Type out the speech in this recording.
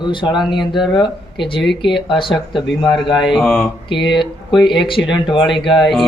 ગૌશાળાની અંદર કે જેવી કે અશક્ત બીમાર ગાય કે કોઈ એક્સિડન્ટ વાળી ગાય.